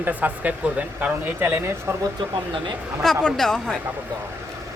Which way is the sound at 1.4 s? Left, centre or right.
Right.